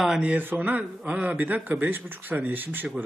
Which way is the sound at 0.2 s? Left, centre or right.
Centre.